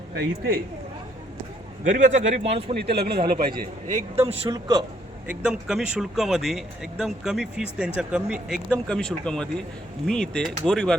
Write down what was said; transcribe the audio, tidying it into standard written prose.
का इथे गरीबाचा गरीब माणूस पण इथे लग्न झालं पाहिजे. एकदम शुल्क, एकदम कमी शुल्कामध्ये, एकदम कमी फीस त्यांच्या कमी, एकदम कमी शुल्कामध्ये मी इथे गोरिबा.